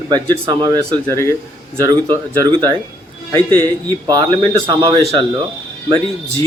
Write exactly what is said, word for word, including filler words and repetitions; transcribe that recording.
Budget సమావేశాలు జరిగే జరుగుతూ జరుగుతాయి. అయితే ఈ పార్లమెంటు సమావేశాల్లో మరి జీ.